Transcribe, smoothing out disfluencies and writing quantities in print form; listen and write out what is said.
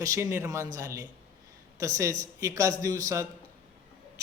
कसे निर्माण झाले, तसेच एकाच दिवसात.